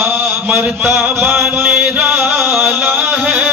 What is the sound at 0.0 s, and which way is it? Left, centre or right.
Mantra, right.